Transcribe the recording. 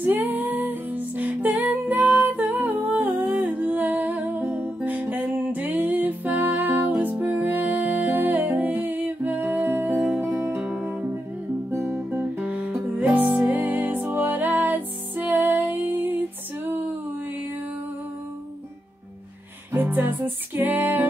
Then neither would love. And if I was braver, this is what I'd say to you. It doesn't scare